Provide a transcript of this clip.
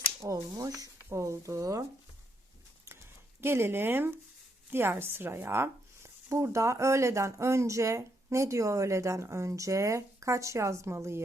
Olmuş oldu. Gelelim diğer sıraya. Burada öğleden önce ne diyor öğleden önce? Kaç yazmalıyım?